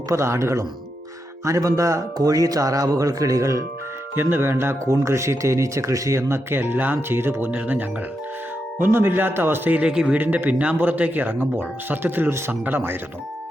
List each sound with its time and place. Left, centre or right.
0.1 s speech: right
1.5 s speech: right
4.1 s speech: right
8.8 s speech: right
9.6 s speech: right
9.9 s speech: centre
10.2 s speech: right